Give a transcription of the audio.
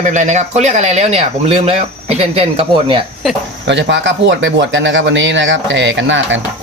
ไม่เป็นไรนะครับเขาเรียกอะไรแล้วเนี่ย ผมลืมแล้วไอ้เส้นข้าวโพดเนี่ย เราจะพาข้าวโพดไปบวชกันนะครับ วันนี้นะครับจะแห่กันหน้ากัน